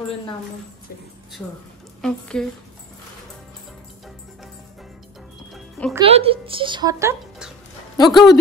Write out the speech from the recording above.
নাম হচ্ছে। ওকে, ওকেও দিচ্ছিস হঠাৎ? ওকেও।